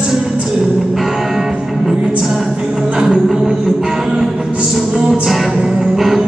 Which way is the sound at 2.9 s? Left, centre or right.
Right.